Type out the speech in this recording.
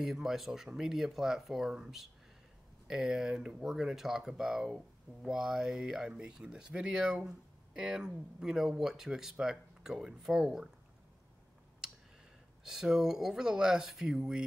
Of my social media platforms, and we're going to talk about why I'm making this video and, you know, what to expect going forward. So over the last few weeks,